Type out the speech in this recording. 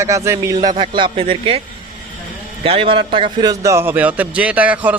কাজে মিল না থাকলে আপনাদেরকে গাড়ি ভাড়ার টাকা ফেরত দেওয়া হবে। অতএব যে টাকা খরচ।